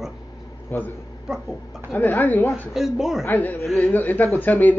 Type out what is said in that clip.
Was it? Bro. I didn't even watch it. It's boring. I mean, it's not gonna tell me.